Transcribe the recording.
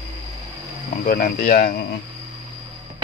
Monggo nanti yang.